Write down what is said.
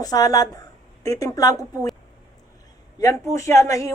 Salad. Titimplahan ko po. Yan po siya, nahiwa.